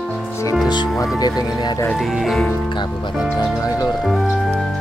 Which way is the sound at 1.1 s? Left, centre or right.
Left.